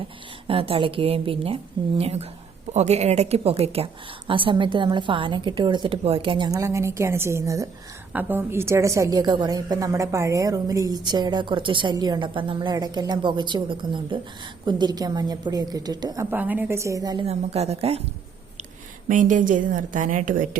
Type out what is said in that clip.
തളിക്കുകയും പിന്നെ ഇടയ്ക്ക് പുകയ്ക്കാം. ആ സമയത്ത് നമ്മൾ ഫാനൊക്കെ ഇട്ട് കൊടുത്തിട്ട് പുകയ്ക്കാം. ഞങ്ങളങ്ങനെയൊക്കെയാണ് ചെയ്യുന്നത്. അപ്പം ഈച്ചയുടെ ശല്യമൊക്കെ കുറയും. ഇപ്പം നമ്മുടെ പഴയ റൂമിൽ ഈച്ചയുടെ കുറച്ച് ശല്യമുണ്ട്. അപ്പം നമ്മൾ ഇടയ്ക്കെല്ലാം പുകച്ച് കൊടുക്കുന്നുണ്ട്, കുന്തിരിക്ക മഞ്ഞപ്പൊടിയൊക്കെ ഇട്ടിട്ട്. അപ്പം അങ്ങനെയൊക്കെ ചെയ്താൽ നമുക്കതൊക്കെ മെയിൻറ്റെയിൻ ചെയ്ത് നിർത്താനായിട്ട് പറ്റും.